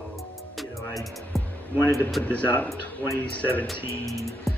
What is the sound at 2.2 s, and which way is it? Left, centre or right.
A man's voice, left.